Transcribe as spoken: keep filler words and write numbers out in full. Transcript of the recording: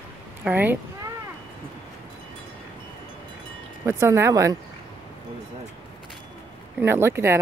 All right. What's on that one? What is that? You're not looking at